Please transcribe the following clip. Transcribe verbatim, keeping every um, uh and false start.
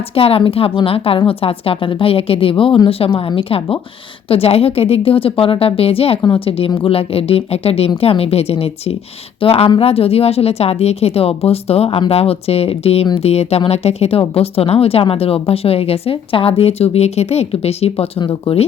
আজকে আর আমি খাবো না, কারণ হচ্ছে আজকে আপনাদের ভাইয়াকে দেবো, অন্য সময় আমি খাবো। তো যাই হোক, এদিক দিয়ে হচ্ছে পরোটা ভেজে এখন হচ্ছে ডিমগুলা ডিম একটা ডিমকে আমি ভেজে নিচ্ছি। তো আমরা যদিও আসলে চা দিয়ে খেতে অভ্যস্ত, আমরা হচ্ছে ডিম দিয়ে তেমন একটা খেতে অভ্যস্ত না, ওই যে আমাদের অভ্যাস হয়ে গেছে চা দিয়ে চুবিয়ে খেতে একটু বেশি পছন্দ করি।